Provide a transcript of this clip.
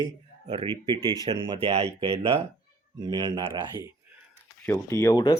रिपिटेशनमध्ये ऐकायला मिळणार आहे. शेवटी एवढंच.